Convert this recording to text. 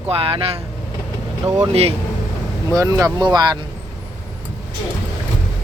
กว่านะ โดนอีก เหมือนกับเมื่อวาน